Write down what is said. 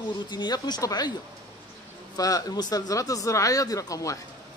وروتينيات مش طبيعية. فالمستلزمات الزراعية دي رقم واحد.